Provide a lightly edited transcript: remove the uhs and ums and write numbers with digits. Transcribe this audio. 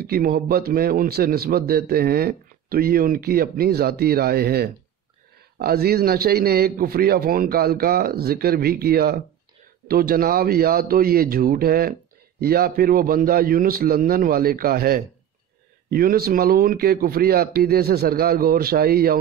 की मोहब्बत में उनसे निस्बत देते हैं तो ये उनकी अपनी ज़ाती राय है। अज़ीज़ नशई ने एक कुफरिया फ़ोन कॉल का ज़िक्र भी किया, तो जनाब या तो ये झूठ है या फिर वो बंदा यूनुस लंदन वाले का है। यूनुस मलून के कुफरिया अकीदे से सरकार गौहर शाही या।